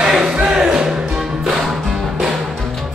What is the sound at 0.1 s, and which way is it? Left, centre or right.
Music, centre.